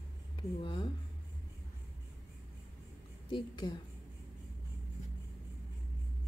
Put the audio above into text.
2, 3.